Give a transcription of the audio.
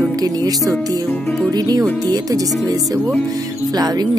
उनकी नीड्स होती है वो पूरी नहीं होती है, तो जिसकी वजह से वो फ्लावरिंग।